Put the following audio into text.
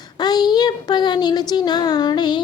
అయ్యప్పగా నిలిచినాడే.